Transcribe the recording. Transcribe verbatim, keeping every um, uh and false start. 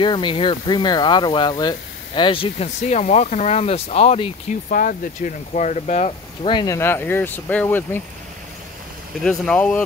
Jeremy here at Premier Auto Outlet. As you can see, I'm walking around this Audi Q five that you'd inquired about. It's raining out here, so bear with me. It is an all-wheel